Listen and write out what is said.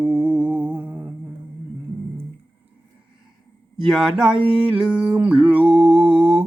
อย่าได้ลืมหลู่